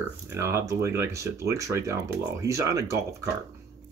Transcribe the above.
And I'll have the link, like I said, the link's right down below. He's on a golf cart.